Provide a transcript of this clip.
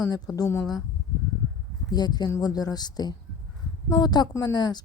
Не подумала, як він буде рости. Ну, отак у мене.